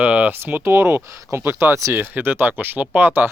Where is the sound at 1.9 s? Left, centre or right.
Right.